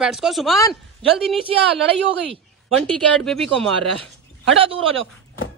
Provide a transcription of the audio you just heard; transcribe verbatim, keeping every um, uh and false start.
Pets को। सुमान जल्दी नीचे आ, लड़ाई हो गई। बंटी कैट बेबी को मार रहा है, हटा दूर हो जाओ।